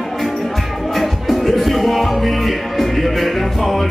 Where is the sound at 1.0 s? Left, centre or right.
Centre.